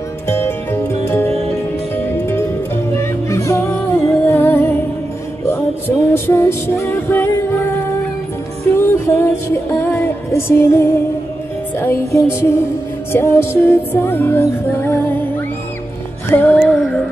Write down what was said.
后来，我总算学会了如何去爱，可惜你早已远去，消失在人海。后。